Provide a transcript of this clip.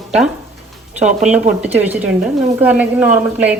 മുട്ട ചോപ്പറിൽ പൊട്ടിച്ചൊഴിച്ചിട്ടുണ്ട്. നമുക്ക് അല്ലെങ്കിൽ നോർമൽ പ്ലേറ്റ്.